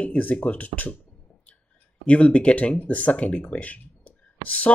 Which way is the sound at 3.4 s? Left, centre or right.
Left.